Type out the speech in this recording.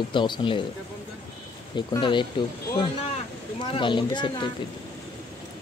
అవసరం లేదు, లేకుంటే అదే ట్యూబ్ గాలి నింపి సెట్ అయిపోయింది.